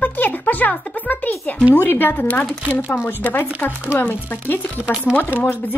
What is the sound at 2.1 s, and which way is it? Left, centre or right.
Speech, left.